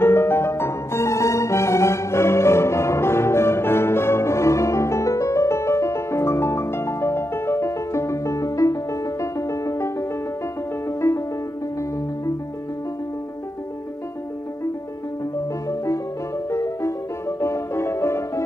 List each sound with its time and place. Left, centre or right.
0.0 s music: left
15.7 s music: left